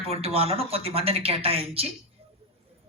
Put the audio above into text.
వాళ్ళను కొద్ది మందిని కేటాయించి.